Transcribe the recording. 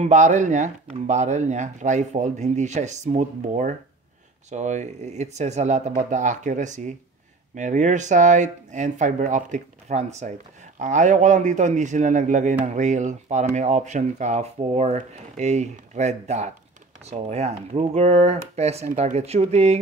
Yung barrel niya, rifled, hindi siya smooth bore. So, it says a lot about the accuracy. May rear sight and fiber optic front sight. Ang ayaw ko lang dito, hindi sila naglagay ng rail para may option ka for a red dot. So, ayan. Ruger, Pest and Target Shooting.